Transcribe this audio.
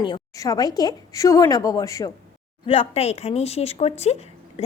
সবাইকে শুভ নববর্ষ। ব্লগটা এখানেই শেষ করছি।